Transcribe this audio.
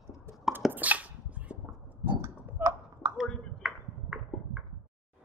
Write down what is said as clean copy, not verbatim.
40-15.